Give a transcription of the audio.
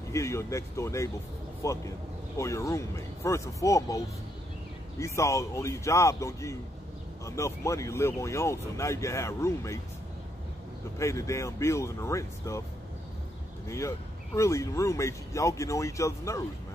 You hear your next door neighbor fucking or your roommate. First and foremost, he saw on these jobs don't give you enough money to live on your own, so now you gotta have roommates to pay the damn bills and the rent and stuff. And then you're really the roommates, y'all getting on each other's nerves, man.